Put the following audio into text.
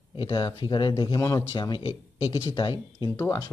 এটা ফিগারে দেখে মনে হচ্ছে আমি এঁকেছি তাই, কিন্তু আসলে।